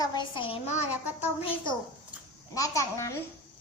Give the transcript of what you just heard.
เราไปใส่ในหม้อแล้วก็ต้มให้สุก และจากนั้น